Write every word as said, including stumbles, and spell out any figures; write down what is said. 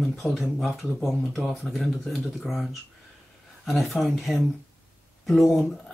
And pulled him after the bomb went off, and I got into the into the grounds, and I found him blown.